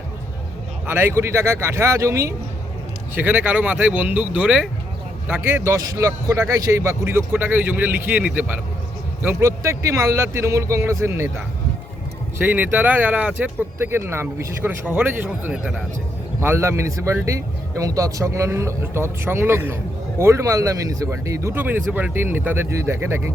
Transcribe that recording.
2.5 কোটি টাকা কাঠা জমি, সেখানে কারো মাথায় বন্দুক ধরে তাকে 10 লক্ষ টাকায় সেই বা 20 লক্ষ টাকায় ওই জমিটা লিখিয়ে নিতে পারবো। এবং প্রত্যেকটি মালদার তৃণমূল কংগ্রেসের নেতা, সেই নেতারা যারা আছে প্রত্যেকের নাম, বিশেষ করে শহরে যে সমস্ত নেতারা আছে, মালদা মিউনিসিপ্যালিটি এবং তৎসংলগ্ন ওল্ড মালদা মিউনিসিপ্যালিটি, এই দুটো মিউনিসিপ্যালিটির নেতাদের যদি দেখেন, এক।